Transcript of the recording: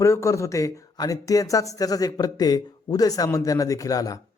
प्रयोग करत होते आणि त्याचाच एक प्रत्यय उदय सामंत यांना देखील आला.